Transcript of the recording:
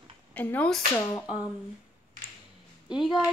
And also, you guys.